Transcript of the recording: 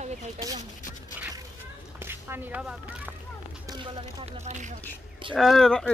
পানির অভাব, লগে থাকলে পানির।